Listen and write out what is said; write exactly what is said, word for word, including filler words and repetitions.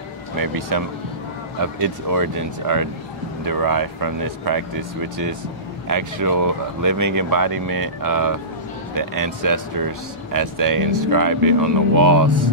Maybe some of its origins are derived from this practice, which is actual living embodiment of the ancestors as they inscribe it on the walls.